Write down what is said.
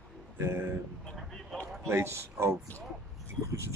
place of inclusive.